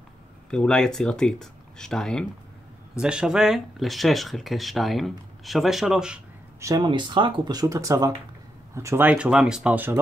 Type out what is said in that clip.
פעולה יצירתית 2, זה שווה ל-6 חלקי 2 שווה 3. שם המשחק הוא פשוט הצבה. התשובה היא תשובה מספר 3.